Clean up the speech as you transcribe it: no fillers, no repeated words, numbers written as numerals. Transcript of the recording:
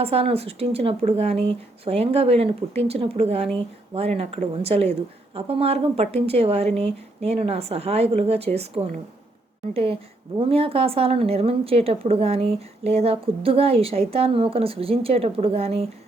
ఆకాశాలను సృష్టించినప్పుడు గాని, స్వయంగా వీళ్ళని పుట్టించినప్పుడు గాని వారిని అక్కడ ఉంచలేదు. అపమార్గం పట్టించే వారిని నేను నా సహాయకులుగా చేసుకోను. అంటే భూమ్యాకాశాలను నిర్మించేటప్పుడు గాని లేదా ఖుద్దుగా ఈ షైతాన్ మూకను సృజించేటప్పుడు గాని.